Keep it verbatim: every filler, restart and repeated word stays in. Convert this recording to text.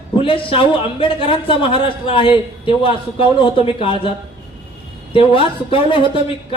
फुले शाहू आंबेडकरांचा महाराष्ट्र आहे. तेव्हा सुकावलं होतं मी काळजात, तेव्हा सुकावलं होतं मी.